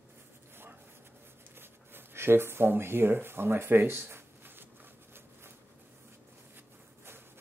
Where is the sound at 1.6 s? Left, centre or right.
Right.